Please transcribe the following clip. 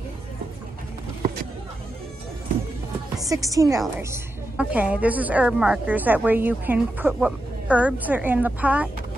$16. Okay, this is herb markers. That way you can put what herbs are in the pot.